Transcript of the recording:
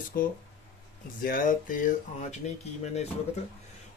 इसको ज़्यादा तेज़ आंच नहीं की मैंने इस वक्त।